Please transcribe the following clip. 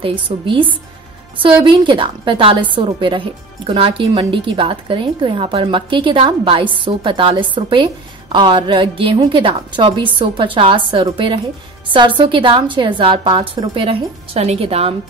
2320, soybean के दाम 4500 रुपए रहे। गुना की मंडी की बात करें तो यहाँ पर मक्के के दाम 2245 रुपए और गेहूं के दाम 2450 रुपए रहे। सरसों के दाम 6500 रुपए रहे। चने के दाम।